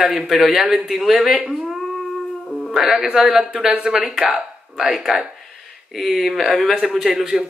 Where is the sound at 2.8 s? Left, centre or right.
Centre.